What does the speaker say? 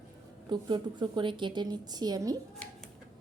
টুকরো টুকরো করে কেটে নিচ্ছি আমি।